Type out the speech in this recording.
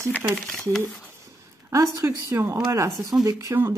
Petit papier. Instructions, voilà, ce sont des